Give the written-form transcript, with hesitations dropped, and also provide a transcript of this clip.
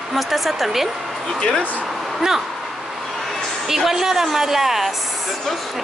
¿Mostaza también? ¿Tú quieres? No. Igual nada más las... ¿Estos?